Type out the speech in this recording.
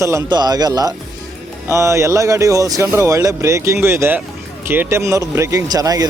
ಅಂತೂ ಆಗಲ್ಲ. ಎಲ್ಲ ಗಾಡಿ ಹೋಲ್ಸ್ಕೊಂಡ್ರೆ ಒಳ್ಳೆ ಬ್ರೇಕಿಂಗು ಇದೆ. KTMನವ್ರದ್ದು ಬ್ರೇಕಿಂಗ್ ಚೆನ್ನಾಗಿದೆ.